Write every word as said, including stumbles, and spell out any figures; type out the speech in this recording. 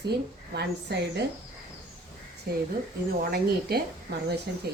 One side ചെയ്തു. ഇത് ഉണങ്ങിയിട്ട് മറുവശം ചെയ്യും.